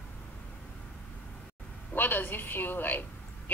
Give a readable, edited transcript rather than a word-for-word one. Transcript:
What does it feel like?